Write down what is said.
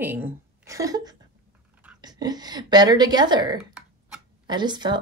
Better together. I just felt